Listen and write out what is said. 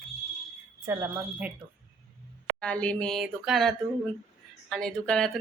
चला मग भेटू. आली मी दुकानातून आणि दुकानातून.